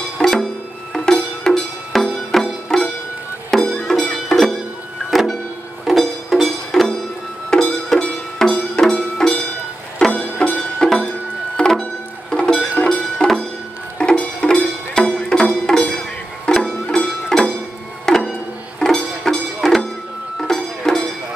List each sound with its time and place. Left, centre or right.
0.2 s music: centre